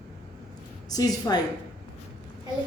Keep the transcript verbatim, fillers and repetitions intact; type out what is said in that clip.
Cease fire.